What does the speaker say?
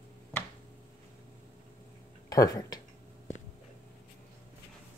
Perfect.